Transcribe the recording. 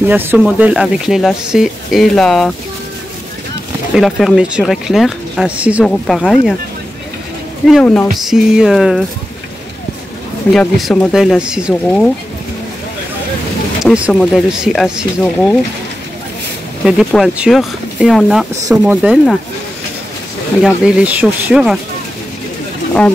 Il y a ce modèle avec les lacets et la fermeture éclair à 6 € pareil. Et on a aussi, regardez ce modèle à 6 €. Et ce modèle aussi à 6 €. Il y a des pointures. Et on a ce modèle. Regardez les chaussures en